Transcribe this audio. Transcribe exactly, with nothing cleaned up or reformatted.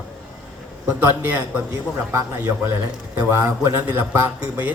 เบื้องต้นเนี่ยความจริงผมรับปากนายกไว้เลยแหละแต่ว่าวันนั้นที่รับปากคือไม่เห็น